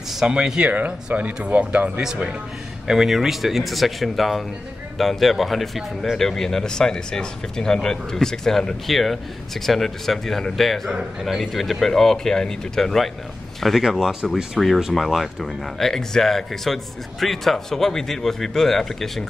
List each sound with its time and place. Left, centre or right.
0.3 s speech: centre
0.7 s speech: right
2.9 s speech: centre
13.8 s speech: centre